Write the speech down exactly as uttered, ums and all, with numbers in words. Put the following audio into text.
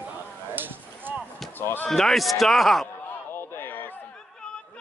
That's awesome. Nice stop. All day, Austin.